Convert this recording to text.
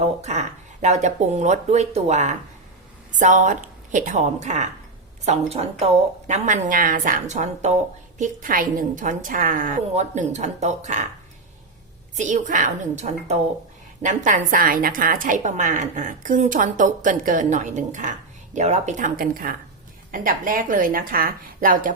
ต๊ะค่ะ เราจะปรุงรสด้วยตัว ซอสเห็ดหอมค่ะ2ช้อนโต๊ะ น้ำมันงา3ช้อนโต๊ะพริกไทย1ช้อนชาปรุงรส1ช้อนโต๊ะค่ะ ซีอิ๊วขาว1ช้อนโต๊ะ น้ำตาลทรายนะคะ ใช้ประมาณครึ่งช้อนโต๊ะเกินๆหน่อยหนึ่งค่ะ เดี๋ยวเราไปทำกันค่ะ อันดับแรกเลยนะคะ เราจะ